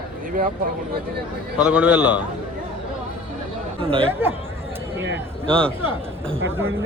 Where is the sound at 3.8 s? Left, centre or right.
Right.